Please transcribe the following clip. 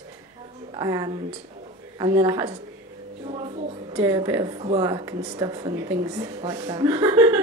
And then I had to do a bit of work and stuff and things like that.